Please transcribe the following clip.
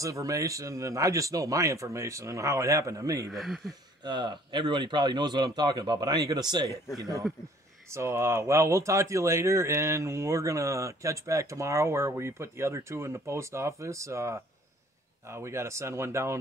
Information, and I just know my information and how it happened to me, but everybody probably knows what I'm talking about, but I ain't going to say it, you know. So, well, we'll talk to you later, and we're going to catch back tomorrow where we put the other two in the post office. We got to send one down.